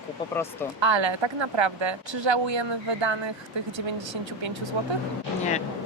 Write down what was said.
Po prostu. Ale tak naprawdę, czy żałujemy wydanych tych 95 zł? Nie.